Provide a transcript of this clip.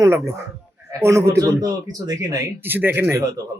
লাগলো? অনুভূতি বলুন। পর্যন্ত কিছু দেখি নাই। কিছু দেখেন নাই? হয়তো ভালো।